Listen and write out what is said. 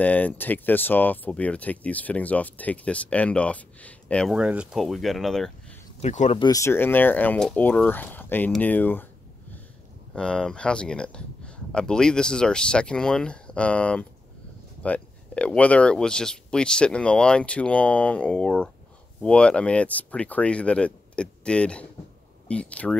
Then take this off. We'll be able to take these fittings off, take this end off, and we're going to just put, we've got another 3/4 booster in there, and we'll order a new housing unit. I believe this is our second one, but whether it was just bleach sitting in the line too long or what, I mean, it's pretty crazy that it did eat through.